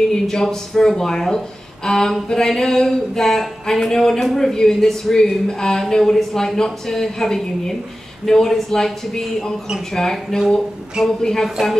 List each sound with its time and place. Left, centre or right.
0.1 s speech: centre